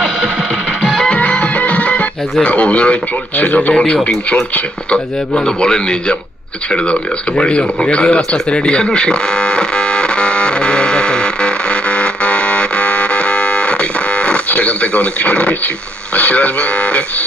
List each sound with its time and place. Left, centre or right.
0.9 s music: centre
2.4 s speech: left
3.4 s a man's voice: left
3.8 s speech: left
6.7 s a sound: left
16.1 s speech: left